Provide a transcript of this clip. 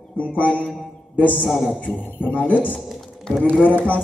እንኳን ደስ አላችሁ በማለት በመንበረ።